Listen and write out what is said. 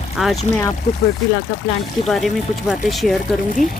आज मैं आपको पोर्टुलाका प्लांट के बारे में कुछ बातें शेयर करूंगी।